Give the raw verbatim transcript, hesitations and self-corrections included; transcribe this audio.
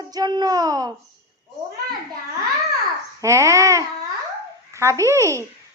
জন্য। হ্যাঁ, খাবি?